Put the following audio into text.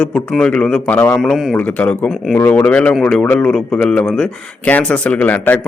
புற்றுநோய்கள் வந்து பரவாமலும் உங்களுக்கு தடுக்கும். உங்களோட ஒருவேளை உங்களுடைய உடல் உறுப்புகளில் வந்து கேன்சர் செல்கள் அட்டாக்.